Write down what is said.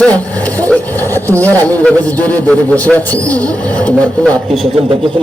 তুমি আর আমি এভাবে যে জড়িয়ে ধরে বসে আছি, তোমার কোনো আত্মীয় স্বজন দেখে।